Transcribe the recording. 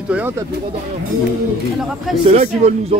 Citoyen, t'as plus le droit de rien. Alors après, C'est là qu'ils veulent nous.